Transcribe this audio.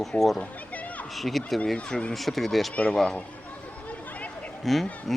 Фору? Що ти віддаєш перевагу? М? Ну,